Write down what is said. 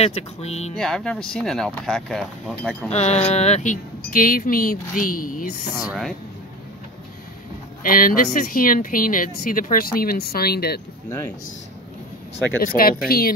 I have to clean. Yeah, I've never seen an alpaca micromosaic. He gave me these. All right. And this is hand painted. See, the person even signed it. Nice. It's like a it's got thing. P and